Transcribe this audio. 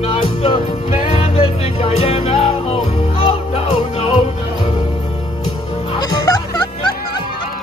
Not the man they think I am at home. Oh, no, no, no. I'm a rocket man.